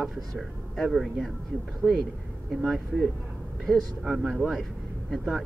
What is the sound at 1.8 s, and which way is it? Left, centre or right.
Speech, left.